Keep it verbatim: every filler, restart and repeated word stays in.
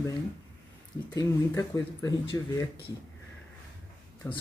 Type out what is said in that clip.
Bem, e tem muita coisa pra gente ver aqui. Então,